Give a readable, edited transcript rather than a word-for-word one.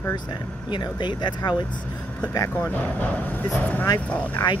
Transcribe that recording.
person. You know, that's how it's put back on you. This is my fault. I